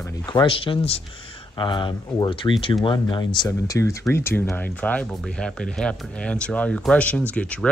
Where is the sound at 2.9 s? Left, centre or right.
Left.